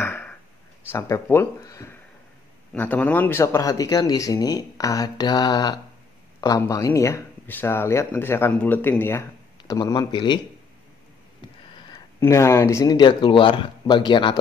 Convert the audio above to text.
Sampai full. Nah, teman-teman bisa perhatikan di sini ada lambang ini ya. Bisa lihat, nanti saya akan buletin ya. Teman-teman pilih. Nah, di sini dia keluar bagian atas.